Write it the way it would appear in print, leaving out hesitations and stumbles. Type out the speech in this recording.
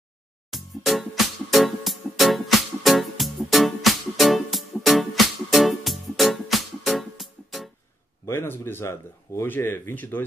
Buenas, gurizada. Hoje é 22.